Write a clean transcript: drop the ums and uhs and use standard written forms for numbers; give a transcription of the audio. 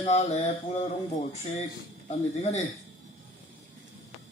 Le Pu Lalrongbawl Thiek an ni ding a nih.